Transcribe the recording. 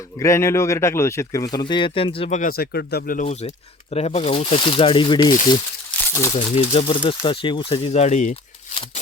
Granule वगैरे टाकलं होतं शेतकरी मित्रांनो. ते त्यांचं बघा, असं कट दाबलेलं ऊस आहे. तर हे बघा, ऊसाची जाडी बिडी येते. हे बघा, हे जबरदस्त अशी ऊसाची जाडी आहे.